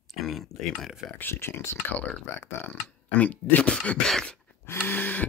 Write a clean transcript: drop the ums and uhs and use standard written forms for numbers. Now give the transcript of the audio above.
I mean, they might have actually changed some color back then. I mean, back.